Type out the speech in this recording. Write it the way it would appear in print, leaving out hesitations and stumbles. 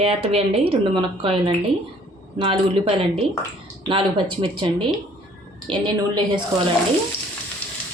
లేతవి అండి 2 మునక్కాయలండి, 4 ఉల్లిపాయలండి, 4 పచ్చిమిర్చి అండి. ఇవన్నీ నూనెలో వేసేసుకోవాలండి.